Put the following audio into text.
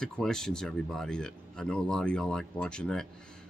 The questions, everybody, that I know a lot of y'all like watching that.